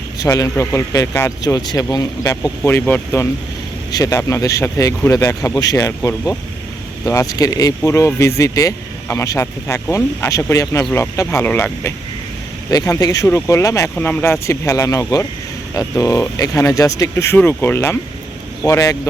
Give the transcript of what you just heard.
6 lane প্রকল্পের কাজ চলছে এবং ব্যাপক পরিবর্তন, সেটা আপনাদের সাথে ঘুরে দেখাবো, শেয়ার করব। তো আজকের এই পুরো ভিজিটে আমার সাথে থাকুন, আশা করি আপনার ব্লগটা ভালো লাগবে। তো এখান থেকে শুরু করলাম, এখন আমরা আছি ভেলানগর। তো এখানে জাস্ট একটু শুরু করলাম, পরে একদম।